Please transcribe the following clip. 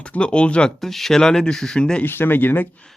Olacaktır. Şelale düşüşünde işleme girmek.